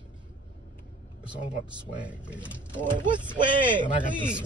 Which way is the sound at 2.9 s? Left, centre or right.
Centre.